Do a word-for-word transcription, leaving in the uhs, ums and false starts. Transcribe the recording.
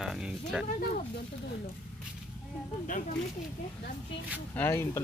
Entrance. Ano tawag doon sa dulo? Ay, yun pala.